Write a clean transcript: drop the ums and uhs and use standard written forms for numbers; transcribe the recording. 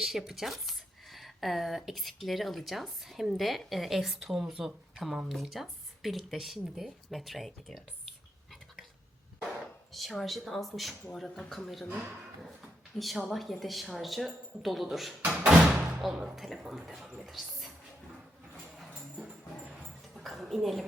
Yapacağız. Eksikleri alacağız. Hem de ev stoğumuzu tamamlayacağız. Birlikte şimdi metroya gidiyoruz. Hadi bakalım. Şarjı da azmış bu arada kameranın. İnşallah yedek şarjı doludur. Olmadı telefonla devam ederiz. Hadi bakalım inelim.